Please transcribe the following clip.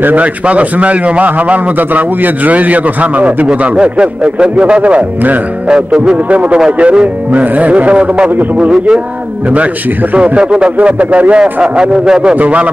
Εντάξει, πάντως την άλλη εβδομάδα θα βάλουμε τα τραγούδια της ζωής για το θάνατο, τίποτα άλλο. Ναι, ξέρεις ποιο θα ήθελα; Ναι. Το βύθισέ μου το μαχαίρι. Ναι, δεν θέλω να το μάθω και στο μπουζούκι. Εντάξει. Και το πέφτουν τα φύλλα από τα κλαριά, αν είναι δυνατόν. Το βάλαμε.